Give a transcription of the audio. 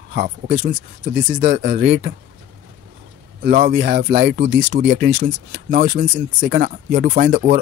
half. Okay students, so this is the rate law we have applied to these two reactant students. Now students, in second you have to find the